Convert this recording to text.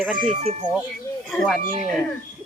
วันที่ 16งวดนี้